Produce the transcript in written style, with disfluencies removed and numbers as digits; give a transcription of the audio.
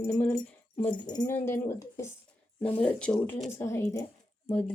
ನಮ್ಮನೇಲಿ ಇನ್ನೊಂದೇನು ಗೊತ್ತಾ, ನಮ್ಮನೇಲಿ ಚೌಟ್ರಿಯೂ ಸಹ ಇದೆ. ಮದುವೆ.